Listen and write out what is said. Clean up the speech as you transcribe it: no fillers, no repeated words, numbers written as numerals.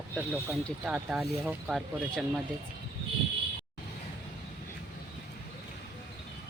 Doctor लोकांची. तर आता आली आहो कॉर्पोरेशनमध्येच.